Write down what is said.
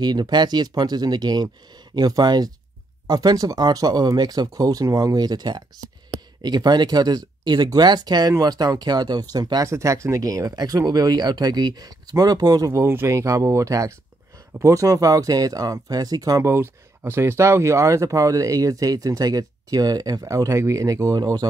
He's the passiest punchers in the game. You'll find offensive onslaught with a mix of close and long range attacks. You can find the characters. He's a grass cannon rushdown character with some fast attacks in the game. With excellent mobility, Altegri smart opponents with long range combo attacks. Approach from far extended arm, fancy combos. Also, your style, he honors the power of the Aegis States and Tiger tier if Altegri and Nickel and also.